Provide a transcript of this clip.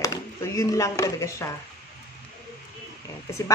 So, yun lang talaga siya. Ayan. Kasi